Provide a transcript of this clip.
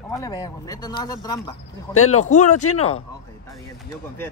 No vale ver, güey. Neta, no hace trampa. Te lo juro, chino. Ok, está bien, yo confío.